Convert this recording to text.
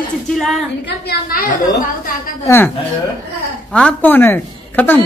चिचिला। आप कौन है? खत्म।